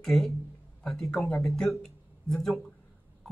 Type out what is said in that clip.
Kế và thi công nhà biệt thự dân dụng.